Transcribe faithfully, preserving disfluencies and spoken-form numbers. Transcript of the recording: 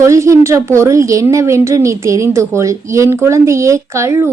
சொல்கின்ற பொருள் என்னவென்று நீ தெரிந்து கொள். என் குழந்தையே, கல்.